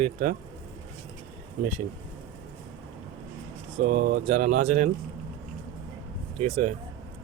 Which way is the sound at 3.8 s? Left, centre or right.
Right.